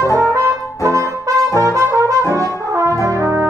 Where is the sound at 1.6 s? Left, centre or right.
Right.